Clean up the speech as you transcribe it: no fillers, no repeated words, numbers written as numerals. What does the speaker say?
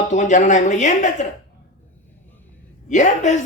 சமத்துவம் ஜனநாயகம் ஏன் பேசுற? ஏன் பேசுற?